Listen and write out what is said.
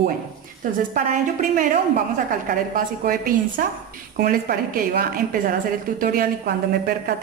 Bueno, entonces para ello primero vamos a calcar el básico de pinza. ¿Cómo les parece que iba a empezar a hacer el tutorial y cuando me percaté